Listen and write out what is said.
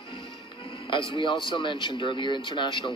As we also mentioned earlier, international